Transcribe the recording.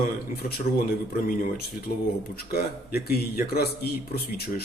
Інфрачервоний випромінювач світлового пучка, який якраз і просвічує.